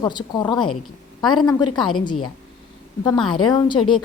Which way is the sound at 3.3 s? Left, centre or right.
Centre.